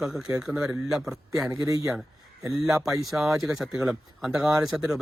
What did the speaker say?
കേൾക്കുന്നവരെല്ലാം പ്രത്യേകം അനുഗ്രഹിക്കുകയാണ്. എല്ലാ പൈശാചിക ശക്തികളും അന്ധകാര ശക്തിയുടെ.